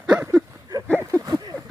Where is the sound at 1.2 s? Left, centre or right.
Right.